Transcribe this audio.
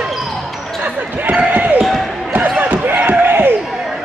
That's a carry! That's a carry!